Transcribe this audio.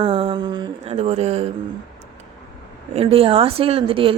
அது ஒரு என்னுடைய ஆசைகள் வந்துட்டு.